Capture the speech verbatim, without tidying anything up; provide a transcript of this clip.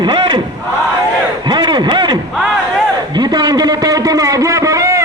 हर हर हर गीतांजलि ताई, तुम आगे बढ़ो.